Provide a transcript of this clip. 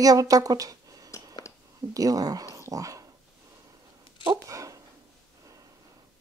Я вот так вот делаю. О. Оп.